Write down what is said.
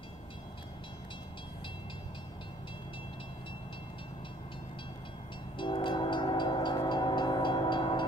(no speech)